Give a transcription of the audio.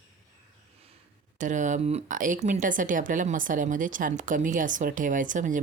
तर 1 मिनटासाठी आपल्याला मसाल्यामध्ये छान कमी गॅसवर ठेवायचं, म्हणजे.